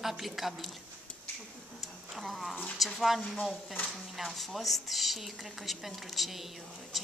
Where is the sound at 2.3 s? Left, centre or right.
Centre.